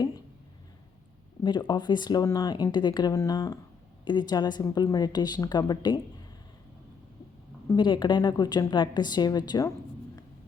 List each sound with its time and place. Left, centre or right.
1.5 s speech: centre
7.7 s speech: centre